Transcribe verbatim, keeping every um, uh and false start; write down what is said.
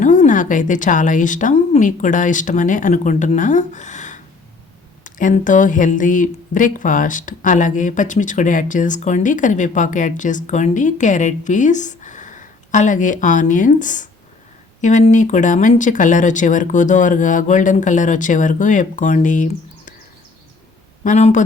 నాకైతే చాలా ఇష్టం, మీకు కూడా ఇష్టమనే అనుకుంటున్నా. ఎంతో హెల్దీ బ్రేక్ఫాస్ట్. అలాగే పచ్చిమిర్చి కూడా యాడ్ చేసుకోండి, కరివేపాకు యాడ్ చేసుకోండి, క్యారెట్ పీస్, అలాగే ఆనియన్స్, ఇవన్నీ కూడా మంచి కలర్ వచ్చే వరకు, దోరగా గోల్డెన్ కలర్ వచ్చే వరకు వేపుకోండి. మనం.